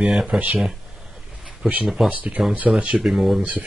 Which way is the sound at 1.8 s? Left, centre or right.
Centre.